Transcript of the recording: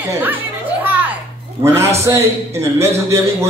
My energy high. When I say in the legendary